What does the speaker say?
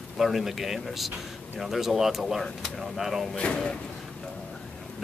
Learning the game, there's a lot to learn. Not only the